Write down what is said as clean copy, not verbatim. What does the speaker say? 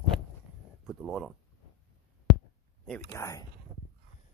Put the light on. There we go.